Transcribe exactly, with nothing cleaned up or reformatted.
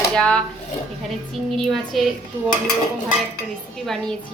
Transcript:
ভাজা, এখানে চিংড়ি মাছের একটু অন্যরকমভাবে একটা রেসিপি বানিয়েছি।